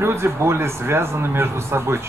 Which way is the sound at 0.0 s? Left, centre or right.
Right.